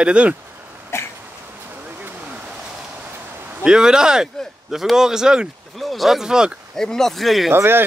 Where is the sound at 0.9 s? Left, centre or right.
Left.